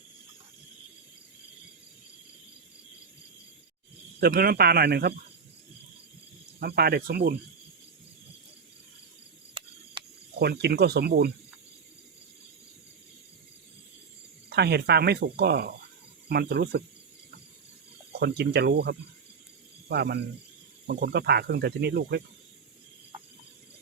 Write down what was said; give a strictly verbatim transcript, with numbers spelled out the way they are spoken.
เติมด้วยน้ำปลาหน่อยหนึ่งครับ น้ำปลาเด็กสมบูรณ์ คนกินก็สมบูรณ์ ถ้าเห็ดฟางไม่สุกก็มันจะรู้สึก คนกินจะรู้ครับ ว่ามันบางคนก็ผ่าครึ่งแต่ที่นี่ลูกเล็ก